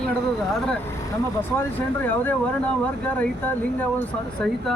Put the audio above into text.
ನಡೆದದ. ಆದರೆ ನಮ್ಮ ಬಸವಾದಿ ಶರಣರು ಯಾವುದೇ ವರ್ಣ, ವರ್ಗ, ರಹಿತ, ಲಿಂಗ ಒಂದು ಸಹಿತ.